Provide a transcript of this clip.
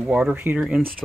Water heater installation.